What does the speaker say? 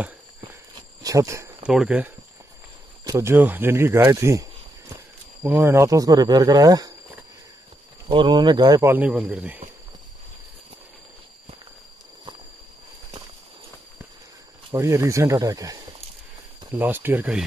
छत तोड़ के, तो जो जिनकी गाय थी उन्होंने ना तो उसको रिपेयर कराया और उन्होंने गाय पालनी बंद कर दी। और ये रिसेंट अटैक है, लास्ट ईयर का ही।